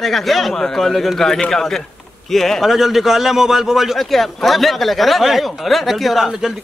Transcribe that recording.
क्या? काढ़ ले जल्दी। गाड़ी के आगे। क्या है? अरे जल्दी काढ़ ले मोबाइल, मोबाइल। अरे क्या है? अरे, अरे, अरे, जल्दी काढ़ ले, जल्दी।